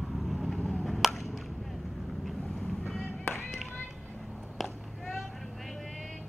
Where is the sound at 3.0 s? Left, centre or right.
Left.